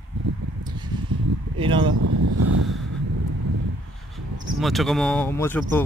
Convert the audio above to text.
Y nada. Muestro un poco.